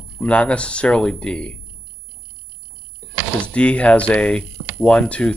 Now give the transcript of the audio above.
Not necessarily D. Because D has a 1, 2,